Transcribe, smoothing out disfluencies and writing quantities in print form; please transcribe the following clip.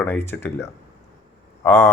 പ്രണയിച്ചിട്ടില്ല. ആ.